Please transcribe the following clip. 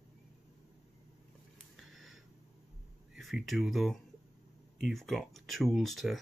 If you do though, you've got the tools to